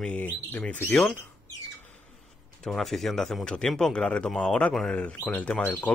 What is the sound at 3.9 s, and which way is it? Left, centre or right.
Speech, centre.